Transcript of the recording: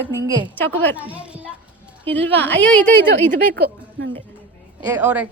ನಿಂಗೆ? ಚಾಕೋಬಾರ್ ಇಲ್ವಾ? ಅಯ್ಯೋ, ಇದು ಇದು ಇದು ಬೇಕು ನಂಗೆ. ಅವ್ರ.